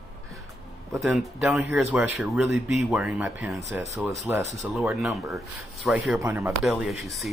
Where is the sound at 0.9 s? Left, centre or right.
Centre.